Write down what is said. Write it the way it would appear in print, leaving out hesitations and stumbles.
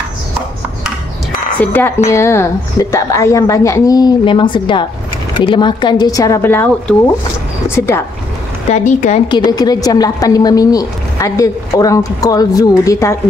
Sedapnya. Letak ayam banyak ni memang sedap. Bila makan je cara berlauk tu, sedap. Tadi kan kira-kira jam 8.05 minit ada orang call Zu, dia.